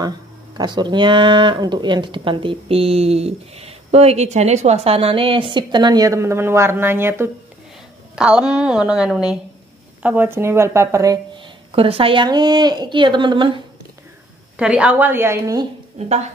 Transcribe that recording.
Kasurnya untuk yang di depan TV. Wah, iki jane suasanane sip tenan ya, teman-teman, warnanya tuh kalem ngono nganune. Apa jenenge wallpaper? Gur sayange iki ya, teman-teman. Dari awal ya ini entah.